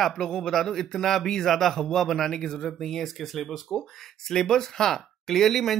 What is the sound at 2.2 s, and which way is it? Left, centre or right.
Speech, left.